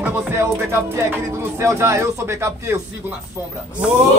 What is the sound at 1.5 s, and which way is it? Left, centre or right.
Music, right.